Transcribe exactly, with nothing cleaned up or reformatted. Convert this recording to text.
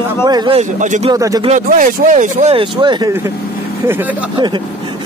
Wes, wes, aja gelut, aja gelut. Wes, wes, wes, wes.